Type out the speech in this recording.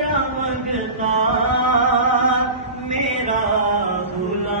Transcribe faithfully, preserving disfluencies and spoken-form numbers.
मंगता मेरा गुलाम।